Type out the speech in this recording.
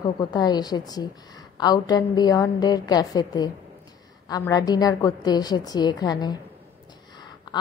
কোথায় এসেছি, out and বিয়ন্ডের ক্যাফেতে আমরা ডিনার করতে এসেছি এখানে।